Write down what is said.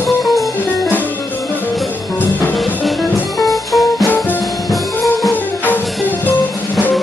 (no speech)